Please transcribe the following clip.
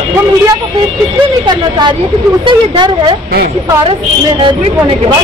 वो मीडिया को फेस इसलिए नहीं करना चाह रही है क्योंकि उसे ये डर है कि पारस में एडमिट होने के बाद।